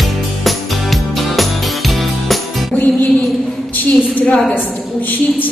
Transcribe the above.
Мы имели честь, радость учить.